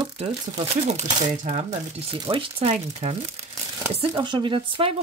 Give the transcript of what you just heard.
Produkte zur Verfügung gestellt haben, damit ich sie euch zeigen kann. Es sind auch schon wieder 2 Wochen.